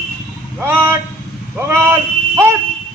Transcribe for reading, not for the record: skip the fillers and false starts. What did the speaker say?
Right, Bhagal, halt.